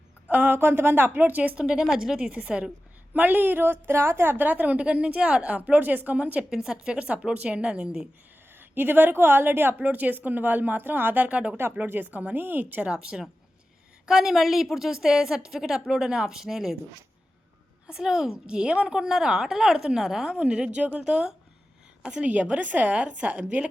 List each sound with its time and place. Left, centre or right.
0.3 s a woman's voice: right
1.5 s a woman's voice: centre
2.4 s speech: centre
3.1 s a woman's voice: right
6.5 s a woman's voice: centre
8.5 s a woman's voice: right
11.9 s a woman's voice: right
12.8 s a woman's voice: centre
17.8 s a woman's voice: centre
20.4 s speech: right
21.0 s a woman's voice: centre
22.2 s a woman's voice: right